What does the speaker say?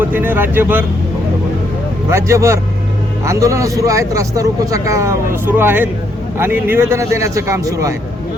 वतीने राज्यभर आंदोलनं सुरू आहेत, रास्ता रोकोचा काम सुरू आहेत आणि निवेदनं देण्याचं काम सुरू आहे.